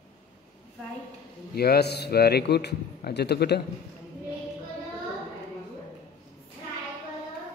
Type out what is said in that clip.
White. Yes, very good. આ જો તો બેટા. Red color, sky color.